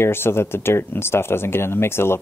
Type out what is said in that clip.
Here so that the dirt and stuff doesn't get in. It makes it look